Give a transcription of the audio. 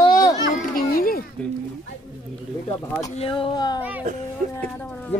बेटा भाग।